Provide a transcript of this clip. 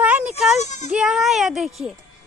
है निकल गया है, यह देखिए।